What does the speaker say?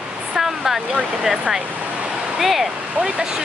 3番に降りてください。で、降りた瞬